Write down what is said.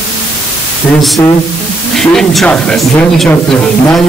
Do you see? Dream chakra. Dream chakra. Now.